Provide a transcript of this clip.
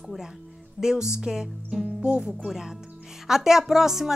Curar. Deus quer um povo curado. Até a próxima.